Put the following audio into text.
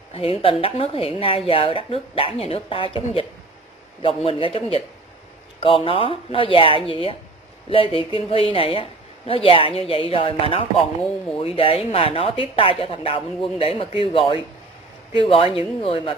Hiện tình đất nước hiện nay giờ đất nước đảng nhà nước ta chống dịch, gồng mình ra chống dịch. Còn nó già gì á, Lê Thị Kim Phi này á, nó già như vậy rồi mà nó còn ngu muội để mà nó tiếp tay cho thằng Đào Minh Quân để mà kêu gọi những người mà.